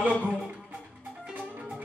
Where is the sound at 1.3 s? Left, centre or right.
Centre.